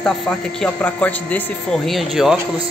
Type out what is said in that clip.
Essa faca aqui, ó, pra corte desse forrinho de óculos.